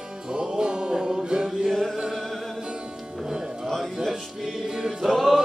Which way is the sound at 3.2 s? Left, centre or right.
Right.